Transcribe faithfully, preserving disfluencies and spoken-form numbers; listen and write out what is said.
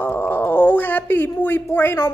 Happy, muy bueno.